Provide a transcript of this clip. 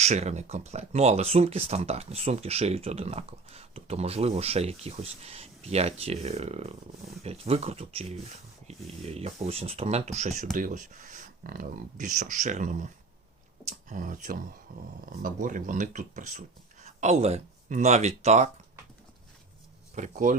Розширений комплект. Ну, але сумки стандартні, сумки шиють одинаково. Тобто, можливо, ще якихось 5 викруток чи якогось інструменту ще сюди ось в більш розширеному цьому наборі вони тут присутні. Але навіть так, прикольно.